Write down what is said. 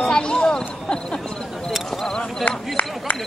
Salido.